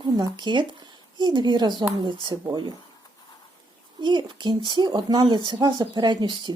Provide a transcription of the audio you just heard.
Накид і дві разом лицевою. І в кінці одна лицева за передню стінку.